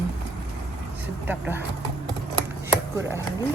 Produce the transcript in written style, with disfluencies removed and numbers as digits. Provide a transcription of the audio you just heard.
Sedap dah. Syukur alhamdulillah.